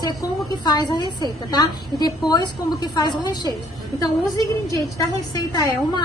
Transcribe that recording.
Como que faz a receita, tá? E depois como que faz o recheio. Então, os ingredientes da receita é uma